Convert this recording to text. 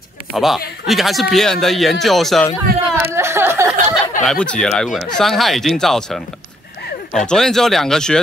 好不好？一个还是别人的研究生，来不及了，来不及了，伤害已经造成了。哦，昨天只有两个学。